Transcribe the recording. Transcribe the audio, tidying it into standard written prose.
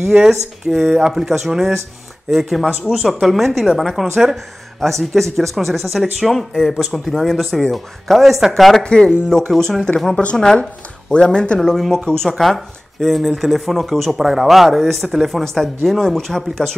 10 aplicaciones que más uso actualmente y las van a conocer. Así que si quieres conocer esta selección, pues continúa viendo este video. Cabe destacar que lo que uso en el teléfono personal, obviamente no es lo mismo que uso acá en el teléfono que uso para grabar. Este teléfono está lleno de muchas aplicaciones.